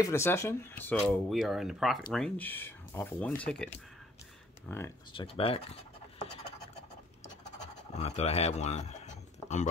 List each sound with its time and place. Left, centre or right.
0.0 s speech: centre
5.1 s speech: left
7.5 s scratch: left